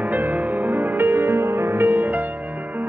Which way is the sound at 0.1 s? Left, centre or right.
Right.